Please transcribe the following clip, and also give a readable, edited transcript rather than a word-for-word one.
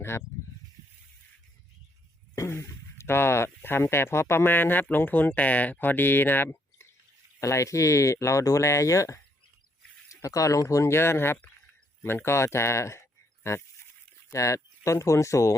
ครับ ก็ทำแต่พอประมาณครับ ลงทุนแต่พอดีนะครับ อะไรที่เราดูแลเยอะ แล้วก็ลงทุนเยอะนะครับ มันก็จะ อาจ จะต้นทุนสูง